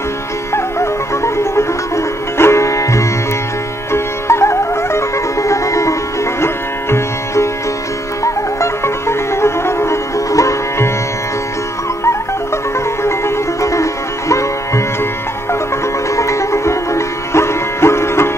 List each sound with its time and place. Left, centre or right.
0.5 s music: left
6.4 s music: left
13.0 s music: left
16.2 s music: left